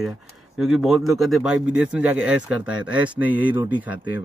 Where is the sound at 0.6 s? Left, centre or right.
Centre.